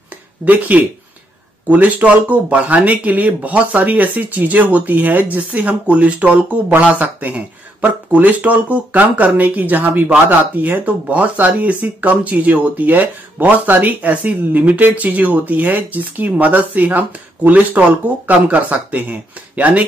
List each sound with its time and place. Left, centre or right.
0.5 s speech: right